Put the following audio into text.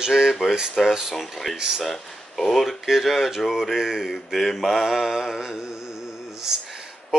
Llevo esta sonrisa porque ya lloré de más.